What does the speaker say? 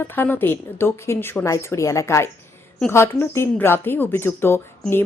থানাধীন দক্ষিণ সোনাইছড়ি এলাকায়। ঘটনা দিন রাতে অভিযুক্ত।